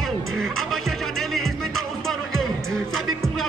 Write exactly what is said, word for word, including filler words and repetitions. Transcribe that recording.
Abaixa a janela e respeita os mano, ei. Sabe como é?